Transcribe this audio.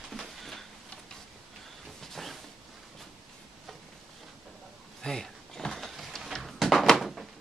Hey.